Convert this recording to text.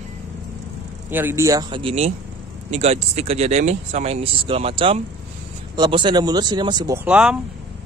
Ini ready ya kayak gini. Ini stiker JDM nih sama emisi segala macam. Labosnya udah mundur, sini masih bohlam.